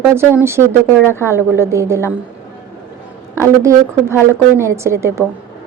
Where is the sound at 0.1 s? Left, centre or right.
Centre.